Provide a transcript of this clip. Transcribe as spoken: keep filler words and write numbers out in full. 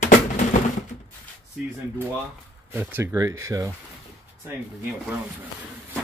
Season deux. That's a great show. Same for Game of Thrones, man.